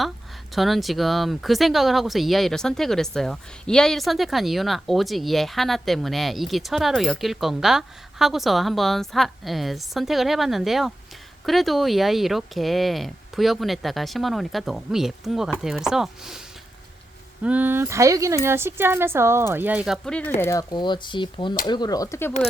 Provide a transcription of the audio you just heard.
저는 지금 그 생각을 하고서 이 아이를 선택을 했어요. 이 아이를 선택한 이유는 오직 얘 하나 때문에 이게 철화로 엮일 건가 하고서 한번 선택을 해봤는데요. 그래도 이 아이 이렇게 부여분에다가 심어놓으니까 너무 예쁜 것 같아요. 그래서 다육이는요, 식재하면서 이 아이가 뿌리를 내려갖고 지 본 얼굴을 어떻게 보여.